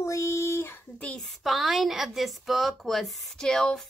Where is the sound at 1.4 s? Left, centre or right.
Centre.